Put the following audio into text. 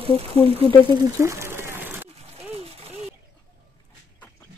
ফুল ফুটেছে কিছু।